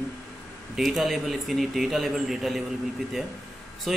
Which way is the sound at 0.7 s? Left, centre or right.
Centre.